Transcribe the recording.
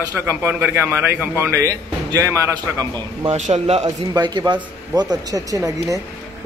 Maharashtra compound करके हमारा ही compound है ये, जय महाराष्ट्र कंपाउंड। माशाल्लाह अजीम भाई के पास बहुत अच्छे अच्छे नगीने।